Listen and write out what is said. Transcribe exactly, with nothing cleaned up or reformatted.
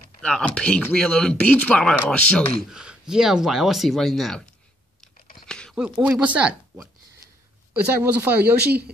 Uh, a pink Real and Beach Bomb, I'll show you. Yeah, right, I want to see right now. Wait, wait, what's that? What? Is that Rosafire Yoshi?